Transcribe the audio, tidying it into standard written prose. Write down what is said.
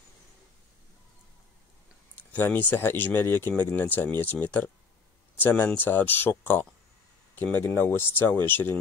فمساحة إجمالية كما قلنا نتاع 100 متر. الثمن نتاع هاد الشقة كما قلنا هو 26.